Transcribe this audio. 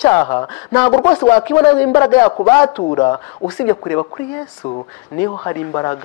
Cyaha ntabwo rwose wakibona imbaraga yakubatura, usibye kureba kuri Yesu niho hari imbaraga.